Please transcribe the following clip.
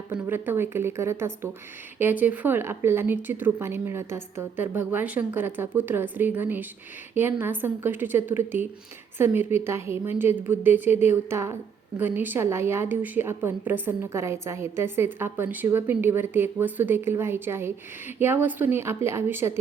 आपण व्रतवैकल्य करत असतो, याचे फळ आपल्याला निश्चित रूपाने मिळत असतं. तर भगवान शंकराचा पुत्र श्री गणेश यांना संकष्टी चतुर्थी समर्पित आहे. म्हणजेच बुद्धेचे देवता गणेशाला या दिवशी आपण प्रसन्न करायचं आहे. तसेच आपण शिवपिंडीवरती एक वस्तू देखील व्हायची आहे. या वस्तूने आपल्या आयुष्यातील